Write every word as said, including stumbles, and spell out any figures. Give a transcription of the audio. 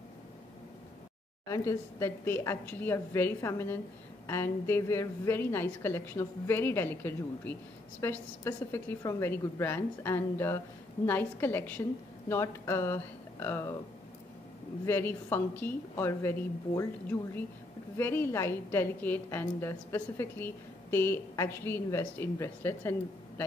Learned is that they actually are very feminine and they wear very nice collection of very delicate jewelry, spe- specifically from very good brands, and uh, nice collection, not uh, uh, very funky or very bold jewelry, but very light, delicate, and uh, specifically they actually invest in bracelets and like.